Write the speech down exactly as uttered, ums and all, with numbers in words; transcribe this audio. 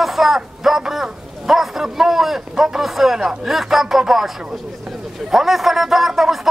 До Брю- Дострибнули до Брюсселя, їх там побачили. Вони солідарно виступали.